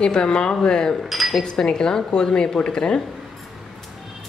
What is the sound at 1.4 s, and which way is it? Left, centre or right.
Speech, centre.